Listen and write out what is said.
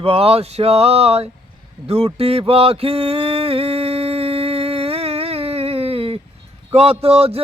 বাসায় দুটি পাখি কত।